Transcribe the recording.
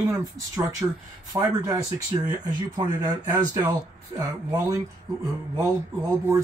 Aluminum structure, fiberglass exterior, as you pointed out, Azdel walling, wallboards.